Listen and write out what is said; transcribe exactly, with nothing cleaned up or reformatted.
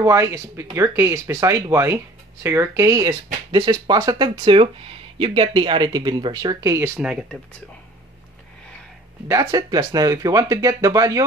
Y is, your k is beside y. So your k is, this is positive two. You get the additive inverse. Your k is negative two. That's it, class. Now, if you want to get the value